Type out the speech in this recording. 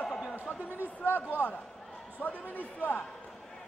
Fabiana, só administrar agora. Só administrar.